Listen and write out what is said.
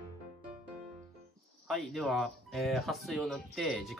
はい、では、撥水を塗って時